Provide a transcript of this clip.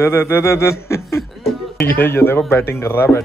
दे दे दे दे। ये देखो बैटिंग कर रहा है।